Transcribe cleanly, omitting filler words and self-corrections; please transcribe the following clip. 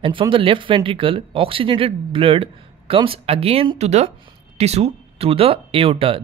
And from the left ventricle, oxygenated blood comes again to the tissue through the aorta.